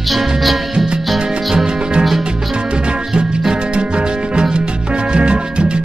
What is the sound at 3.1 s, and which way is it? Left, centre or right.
Music, centre.